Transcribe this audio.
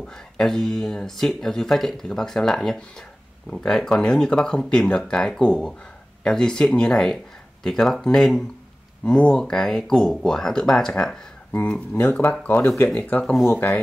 LG xịn, LG fake ấy, thì các bác xem lại nhé. Đấy, còn nếu như các bác không tìm được cái củ LG xịn như này ấy, thì các bác nên mua cái củ của hãng thứ ba chẳng hạn. Nếu các bác có điều kiện thì các bác mua cái.